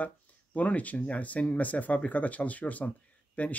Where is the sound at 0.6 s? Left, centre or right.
Left.